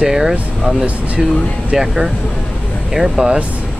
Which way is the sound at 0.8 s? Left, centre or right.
Right.